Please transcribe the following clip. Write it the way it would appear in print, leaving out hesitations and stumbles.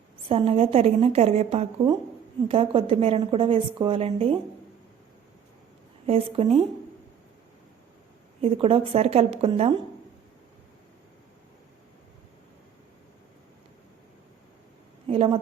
సన్నగా తరిగిన కరివేపాకు ఇంకా కొత్తిమీరను కూడా వేసుకోవాలండి. వేసుకుని ఇది కూడా ఒకసారి కలుపుకుందాం. ఇలా.